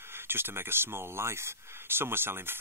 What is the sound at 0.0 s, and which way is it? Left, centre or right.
Speech, right.